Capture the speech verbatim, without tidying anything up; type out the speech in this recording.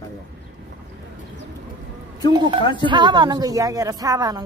중국 간첩 사업하는 거 이야기해라. 사업하는.